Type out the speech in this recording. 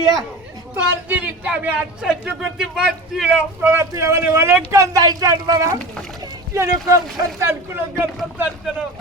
তোর জিনিসটা আমি আর সহ্য করতে পারছি না বাবা, তুই আমার অনেক কান্দাইছাস বাবা। এরকম সন্তান কোনো সন্তান যেন।